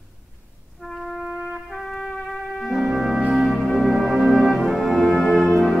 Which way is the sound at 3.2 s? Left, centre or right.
Centre.